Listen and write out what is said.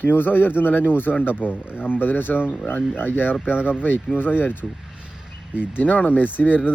ന്യൂസാ വിചാരിച്ചു. നല്ല ന്യൂസ് കണ്ടപ്പോൾ 50 ലക്ഷം 5000 റുപ്യ എന്നൊക്കെ ഫേക്ക് ന്യൂസാ വിചാരിച്ചു. ഇതിനാണോ മെസ്സി വരുന്നത്?